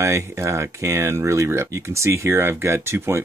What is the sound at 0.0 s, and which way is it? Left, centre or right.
Speech, right.